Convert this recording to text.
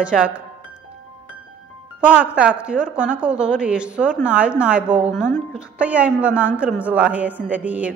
Olacaq. Bu haqda aktyor qonaq olduğu rejissor Nail Naiboğlunun YouTube-da yayımlanan Qırmızı layihəsində deyib.